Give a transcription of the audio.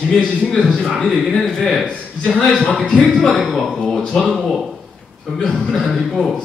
김희애 씨 흉내 사실 많이 내긴 했는데 이제 하나의 저한테 캐릭터가 된 것 같고, 저는 뭐 변명은 아니고.